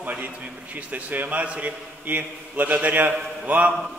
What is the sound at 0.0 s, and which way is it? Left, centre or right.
A man's voice, right.